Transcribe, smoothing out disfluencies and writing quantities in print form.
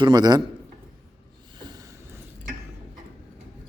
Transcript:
Sürmeden.